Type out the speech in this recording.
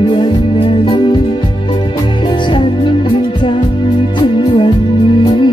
วันนั้น ฉันยังจำถึงวันนี้